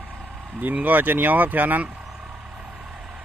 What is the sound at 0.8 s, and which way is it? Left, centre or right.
Speech, right.